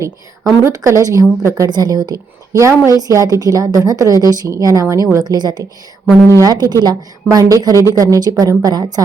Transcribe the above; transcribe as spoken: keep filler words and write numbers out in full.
अमृत कलश घेऊन प्रकट झाले होते. यामुळेच या तिथीला धनत्रयोदशी या नावाने ओळखले जाते. म्हणून या तिथीला भांडे खरेदी करण्याची परंपरा चालू.